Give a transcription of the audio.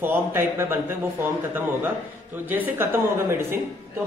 Form type में बनते हैं, वो फॉर्म खत्म होगा। तो जैसे खत्म होगा मेडिसिन तो।